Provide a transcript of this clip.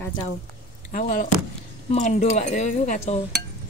Kacau. Aku kalau mengendo Pak Teo itu kacau.